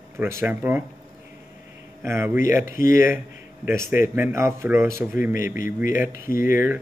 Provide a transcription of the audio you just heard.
For example, we adhere, the statement of philosophy may be we adhere.